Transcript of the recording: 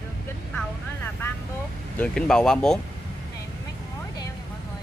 Đường kính bầu nó là 34. Đường kính bầu 34. Này mấy con mối đeo nha mọi người.